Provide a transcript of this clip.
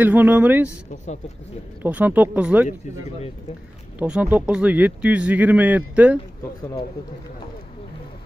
Telefon nomeringiz? 99 99lik 727 99 727 96 96.